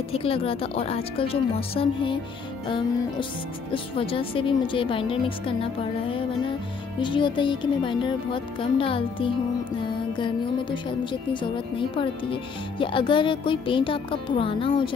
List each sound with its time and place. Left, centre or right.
0.1 s a woman's voice: left
3.7 s a woman's voice: centre